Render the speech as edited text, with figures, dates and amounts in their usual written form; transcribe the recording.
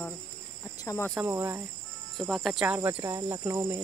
और अच्छा मौसम हो रहा है। सुबह का 4 बज रहा है लखनऊ में।